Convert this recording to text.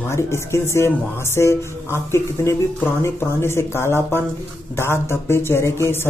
हमारी स्किन से, मुहासे, आपके कितने भी पुराने पुराने से कालापन, दाग धब्बे चेहरे के।